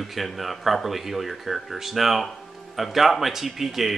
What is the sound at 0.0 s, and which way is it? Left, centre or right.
Speech, centre.